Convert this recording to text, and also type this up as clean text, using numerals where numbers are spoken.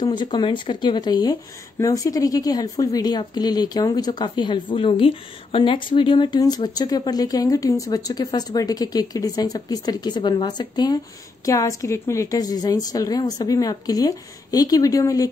तो मुझे कमेंट्स करके बताइए, मैं उसी तरीके की हेल्पफुल वीडियो आपके लिए लेके आऊंगी जो काफ़ी हेल्पफुल होगी। और नेक्स्ट वीडियो में ट्विंस बच्चों के ऊपर लेके आएंगे। ट्विंस बच्चों के फर्स्ट बर्थडे के केक की डिजाइन आप किस तरीके से बनवा सकते हैं, क्या आज की डेट में लेटेस्ट डिजाइन चल रहे हैं, वो सभी मैं आपके लिए एक ही वीडियो में लेके।